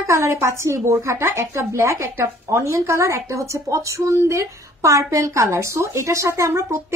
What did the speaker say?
কালারে পাচ্ছি এই বোরখাটা, একটা ব্ল্যাক, একটা অনিয়ন কালার, একটা হচ্ছে পছন্দের purple colour. So এটার সাথে আমরা প্রত্যেক